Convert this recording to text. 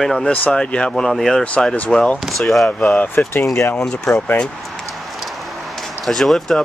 On this side, you have one on the other side as well, so you'll have 15 gallons of propane. As you lift up